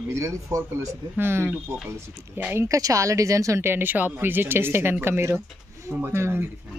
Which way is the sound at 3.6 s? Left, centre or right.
Right.